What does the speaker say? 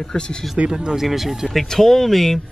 Chrissy, she's sleeping. No, Xander's here too. They told me